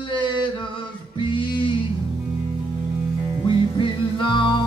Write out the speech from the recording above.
Let us be. We belong.